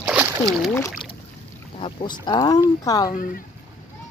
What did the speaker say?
Ito. Tapos ang calm.